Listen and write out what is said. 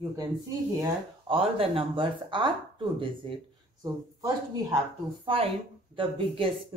You can see here all the numbers are 2 digit. So first we have to find the biggest